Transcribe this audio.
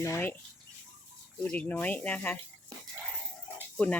น้อย ดูเด็กน้อยนะคะ คุณนะ